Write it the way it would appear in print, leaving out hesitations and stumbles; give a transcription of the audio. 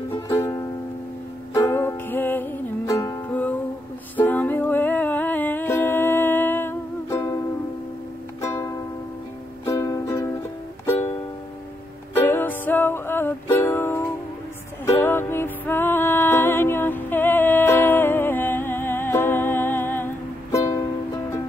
Broken and bruised, tell me where I am. Feel so abused, help me find your hand.